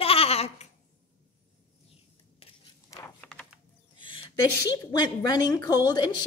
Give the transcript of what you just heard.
Back. The sheep went running cold and